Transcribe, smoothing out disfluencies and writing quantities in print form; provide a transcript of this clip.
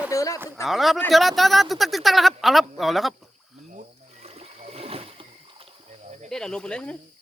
เจอแล้ว เอาแล้วครับเจอแล้วเจอแล้วตึกตักตึกตักแล้วครับเอาแล้วเอาแล้วครับ เด็ดอารมณ์ไปเลยใช่ไหม